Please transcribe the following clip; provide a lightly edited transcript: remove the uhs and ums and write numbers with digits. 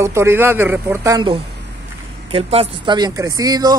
Autoridades reportando que el pasto está bien crecido.